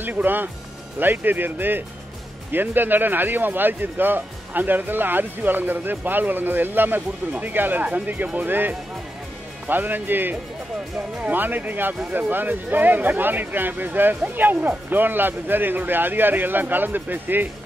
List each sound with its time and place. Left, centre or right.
0.0 s speech: right